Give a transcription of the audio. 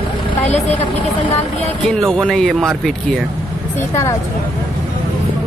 पहले से एक एप्लीकेशन डाल दिया है। किन लोगों ने ये मारपीट की है? सीता राजू।